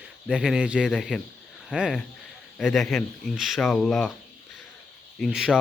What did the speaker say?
দেখেন, এই যে দেখেন, হ্যাঁ এই দেখেন, ইনশাআল্লাহ।